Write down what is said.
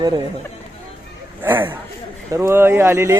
बरं, सर्व हे आलेले.